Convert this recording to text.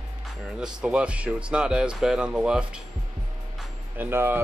And this is the left shoe. It's not as bad on the left. And